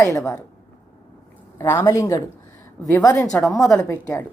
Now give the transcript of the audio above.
వారు. రామలింగడు వివరించడం మొదలుపెట్టాడు.